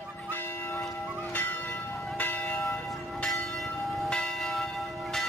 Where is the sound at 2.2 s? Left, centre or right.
Left.